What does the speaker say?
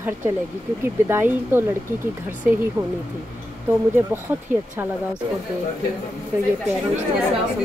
घर चलेगी, क्योंकि विदाई तो लड़की की घर से ही होनी थी। तो मुझे बहुत ही अच्छा लगा उसको देख के। तो ये पेरेंट्स।